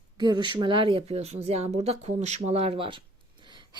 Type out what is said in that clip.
Görüşmeler yapıyorsunuz. Yani burada konuşmalar var.